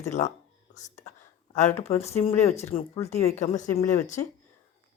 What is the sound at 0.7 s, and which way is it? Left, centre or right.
Whispering, left.